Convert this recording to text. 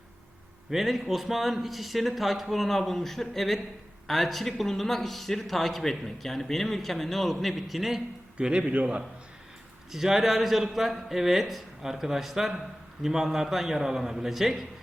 Venedik Osmanlı'nın iç işlerini takip olanağı bulmuştur. Evet, elçilik bulundurmak, iç işleri takip etmek. Yani benim ülkemde ne olup ne bittiğini görebiliyorlar. Ticari ayrıcalıklar, evet arkadaşlar, limanlardan yararlanabilecek.